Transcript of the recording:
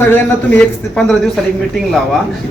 सगळ्यांना तुम्ही एक 15 दिवसाला एक मीटिंग लावा.